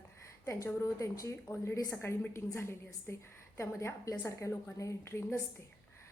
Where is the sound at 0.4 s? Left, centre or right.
Left.